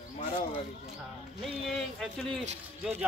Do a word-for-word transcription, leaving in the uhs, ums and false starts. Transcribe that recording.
मारा होगा किसी ने। हाँ, नहीं, ये एक्चुअली जो।